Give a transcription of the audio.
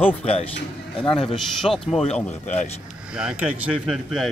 Hoofdprijs. En daarna hebben we zat mooie andere prijzen. Ja, en kijk eens even naar die prijzen.